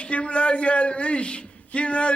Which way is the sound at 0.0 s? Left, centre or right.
Left.